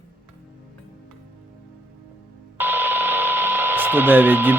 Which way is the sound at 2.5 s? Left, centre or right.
Centre.